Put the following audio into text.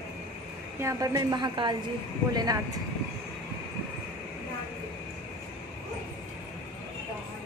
यहाँ पर मेरे महाकाल जी भोलेनाथ।